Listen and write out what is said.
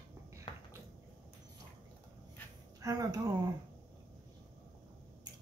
하나 더.